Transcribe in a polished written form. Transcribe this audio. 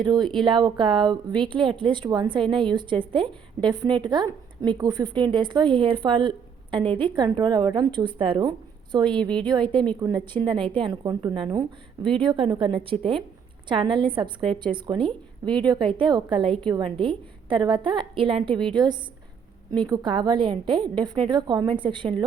మీరు ఇలా ఒక weekly at least once అయినా యూస్ చేస్తే డెఫినెట్గా మీకు 15 డేస్లో హెయిర్ ఫాల్ అనేది కంట్రోల్ అవ్వడం చూస్తారు. సో ఈ వీడియో అయితే మీకు నచ్చిందని అయితే అనుకుంటున్నాను. వీడియో కనుక నచ్చితే ఛానల్ని సబ్స్క్రైబ్ చేసుకొని వీడియోకైతే ఒక లైక్ ఇవ్వండి. తర్వాత ఇలాంటి వీడియోస్ మీకు కావాలి అంటే డెఫినెట్గా కామెంట్ సెక్షన్లో.